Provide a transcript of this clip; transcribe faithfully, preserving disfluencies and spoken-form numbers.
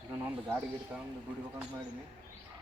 ಇದನ್ನೊಂದು ಗಾಡಿ ಗೀಡಿ ತಗೊಂಡು ದುಡಿಬೇಕಂತ ಮಾಡೀನಿ.